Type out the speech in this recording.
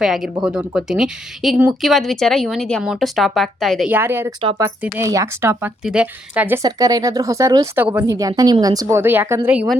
ಆಗಿರಬಹುದು ಅನ್ಕೋತೀನಿ. ಈಗ ಮುಖ್ಯವಾದ ವಿಚಾರ, ಯುವನಿಧಿ ಅಮೌಂಟು ಸ್ಟಾಪ್ ಆಗ್ತಾ ಇದೆ. ಯಾರ್ಯಾರಿಗೆ ಸ್ಟಾಪ್ ಆಗ್ತಿದೆ, ಯಾಕೆ ಸ್ಟಾಪ್ ಆಗ್ತಿದೆ, ರಾಜ್ಯ ಸರ್ಕಾರ ಏನಾದರೂ ಹೊಸ ರೂಲ್ಸ್ ತೊಗೊಬಂದಿದೆಯಾ ಅಂತ ನಿಮ್ಗೆ ಅನ್ಸ್ಬೋದು. ಯಾಕಂದರೆ ಯುವ